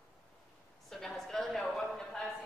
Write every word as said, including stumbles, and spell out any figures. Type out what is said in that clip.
Som jeg har skrevet herovre, jeg plejer at sige,